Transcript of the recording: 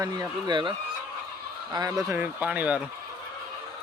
અહીંયા પૂગે હવે. આ હે બસ પાણી વાળું.